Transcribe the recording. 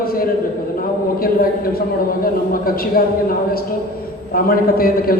ಸೇರಿರಬೇಕು. ಅದು ನಾವು ವಕೀಲರಾಗಿ ಕೆಲಸ ಮಾಡುವಾಗ ನಮ್ಮ ಕಕ್ಷಿಗಾರರಿಗೆ ನಾವೆಷ್ಟು ಪ್ರಾಮಾಣಿಕತೆಯಿಂದ ಕೆಲಸ.